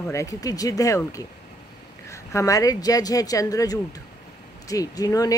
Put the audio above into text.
हो रहा है, क्योंकि जिद है उनकी। हमारे जज हैं चंद्रचूड़ जी, जिन्होंने